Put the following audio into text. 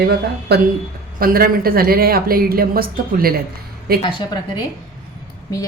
हे बघा, 15 मिनटं झालेले आहे, आपल्या इडल्या मस्त फुललेल्या आहेत. एक अशा प्रकारे मी.